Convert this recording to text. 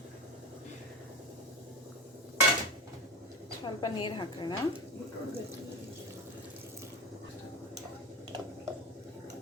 ಸ್ವಲ್ಪ ನೀರು ಹಾಕೋಣ.